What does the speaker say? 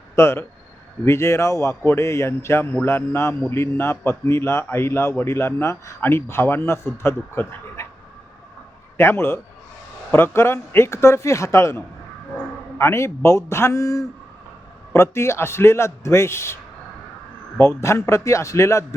तर विजयराव वाकोडे यांच्या मुलांना, मुलींना, पत्नीला, आईला, वडिलांना आणि भावांना सुद्धा दुःख झालेलं आहे. त्यामुळं प्रकरण एकतर्फी हाताळणं आणि बौद्धांप्रती असलेला द्वेष, बौद्धांप्रती असलेला.